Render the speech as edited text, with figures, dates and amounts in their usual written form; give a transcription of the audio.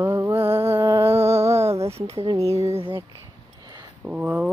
Whoa, listen to the music. Whoa.